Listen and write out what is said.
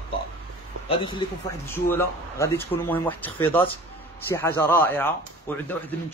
غادي نخليكم في واحد الجولة، غادي تكون المهم واحد التخفيضات، شي حاجة رائعة. وعندنا واحد.